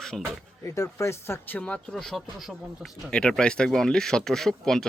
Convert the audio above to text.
সুন্দর। এটার প্রাইস থাকছে মাত্র 1750 টাকা। এটার প্রাইস থাকবে অনলি 1750।